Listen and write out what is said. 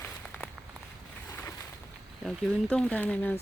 여기 운동 다니면서.